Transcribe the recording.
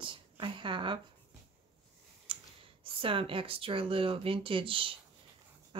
I have some extra little vintage.